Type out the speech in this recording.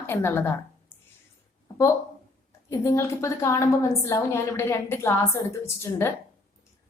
എന്നുള്ളതാണ്. അപ്പോൾ നിങ്ങൾക്കിപ്പോൾ ഇത് കാണുമ്പോൾ മനസ്സിലാവും, ഞാനിവിടെ രണ്ട് ഗ്ലാസ് എടുത്ത് വെച്ചിട്ടുണ്ട്.